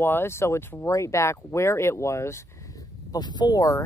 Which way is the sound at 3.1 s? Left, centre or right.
Left.